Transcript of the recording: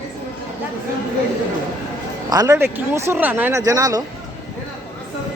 Already ఎక్కి కూసుర్రా నాయన జనాలు.